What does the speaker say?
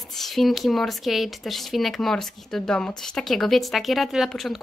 Świnki morskiej, czy też świnek morskich do domu. Coś takiego, wiecie, takie rady dla początku.